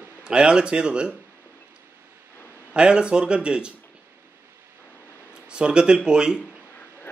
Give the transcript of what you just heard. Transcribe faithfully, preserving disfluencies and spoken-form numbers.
അയാൾ ചെയ്തത്, അയാൾ സ്വർഗം ജയിച്ചു, സ്വർഗത്തിൽ പോയി.